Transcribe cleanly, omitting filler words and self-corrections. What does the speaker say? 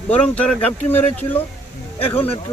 বরং তারা ঘাপটি মেরেছিল, এখন একটু।